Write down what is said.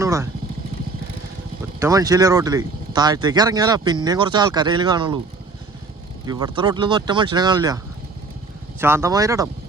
ഇവിടെ ഒറ്റ മനുഷ്യല്ലേ റോട്ടിൽ. താഴത്തേക്ക് ഇറങ്ങിയാലാ പിന്നെയും കുറച്ച് ആൾക്കാരെ കാണുള്ളൂ. ഇവിടുത്തെ റോട്ടിലൊന്നും ഒറ്റ മനുഷ്യനെ കാണില്ല. ശാന്തമായൊരിടം.